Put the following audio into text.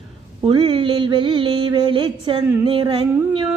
ഉള്ളിൽ വെള്ളി വെളിച്ചം നിറഞ്ഞു.